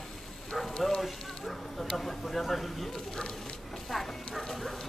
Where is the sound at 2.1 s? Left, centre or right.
Centre.